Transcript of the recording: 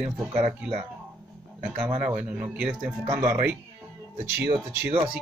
Enfocar aquí la cámara, bueno, no quiere, está enfocando a Rey. Está chido, está chido, así.